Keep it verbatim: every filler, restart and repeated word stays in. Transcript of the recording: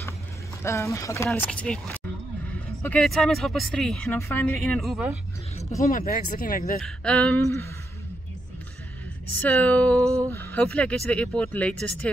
Um, okay, now let's get to the airport. Okay, the time is half past three and I'm finally in an Uber with all my bags looking like this. Um, so hopefully I get to the airport latest ten.